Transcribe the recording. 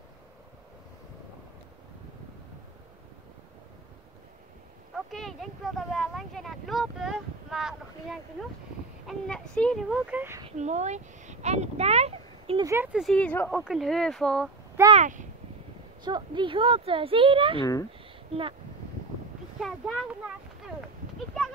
Oké, ik denk wel dat we al lang zijn aan het lopen, maar nog niet lang genoeg. En zie je de wolken? Mooi. En daar in de verte zie je zo ook een heuvel. Daar. Zo, die grote, zie je dat? Mm. Nou, ik ga daar naartoe. Ik ga